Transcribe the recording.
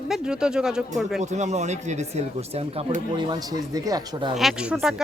দ্রুত যোগাযোগ করবেন। প্রথমে আমরা অনেক রেটে সেল করছি, এখন কাপড়ের পরিমাণ শেষ দেখে 100 টাকা। 100 টাকা।